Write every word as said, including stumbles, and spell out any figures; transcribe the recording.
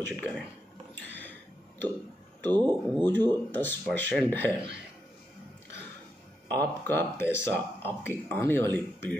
करें। तो तो वो जो दस परसेंट है आपका पैसा आपकी आने वाली पीढ़ी।